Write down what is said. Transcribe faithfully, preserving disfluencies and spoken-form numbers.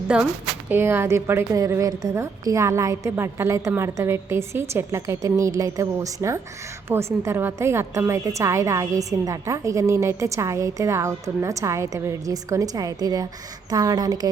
చూద్దాం ఇక అది ఎప్పటికి నెరవేరుతుందో. ఇక అలా అయితే బట్టలు అయితే మడత పెట్టేసి చెట్లకైతే నీళ్ళు అయితే పోసిన. పోసిన తర్వాత ఇక అత్తమ్మ అయితే చాయ్ తాగేసిందట. ఇక నేనైతే చాయ్ అయితే తాగుతున్నా. చాయ్ అయితే వేడి చేసుకొని చాయ్ అయితే తాగడానికి.